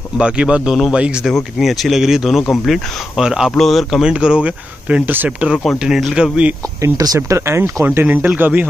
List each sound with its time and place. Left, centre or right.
0.2 s speech: centre
1.2 s speech: centre
3.5 s speech: centre
4.0 s speech: centre
5.1 s speech: right
6.1 s speech: centre
6.8 s speech: right
7.2 s speech: right
7.8 s speech: right